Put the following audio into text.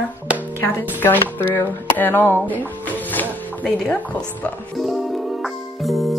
Cat is going through it all. They have cool stuff. They do have cool stuff.